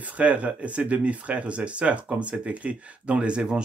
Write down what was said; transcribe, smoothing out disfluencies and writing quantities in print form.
Frères, ses demi-frères et sœurs, comme c'est écrit dans les évangiles.